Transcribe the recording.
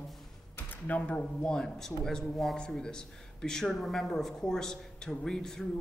Number 1. So as we walk through this, be sure to remember, of course, to read through.